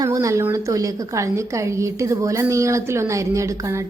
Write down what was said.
നമുക്ക് നല്ലോണം തൊലിയൊക്കെ കളഞ്ഞ് കഴുകിയിട്ട് ഇതുപോലെ നീളത്തിലൊന്ന് അരിഞ്ഞെടുക്കണം.